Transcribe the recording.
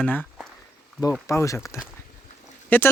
ना पाहू शकता. हे चला.